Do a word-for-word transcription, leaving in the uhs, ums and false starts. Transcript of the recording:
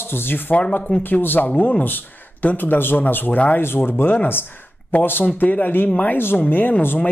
De forma com que os alunos, tanto das zonas rurais ou urbanas, possam ter ali mais ou menos uma